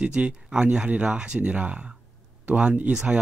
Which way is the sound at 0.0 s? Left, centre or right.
Right.